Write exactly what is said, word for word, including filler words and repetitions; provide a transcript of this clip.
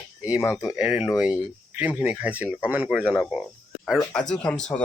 এই মালটো এৰি লৈ ক্ৰীমখিনি খাইছিল, কমেণ্ট কৰি জনাব। আৰু আজিও খাম। ছজন।